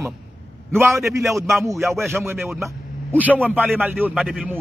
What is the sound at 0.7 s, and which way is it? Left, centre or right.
Speech, centre.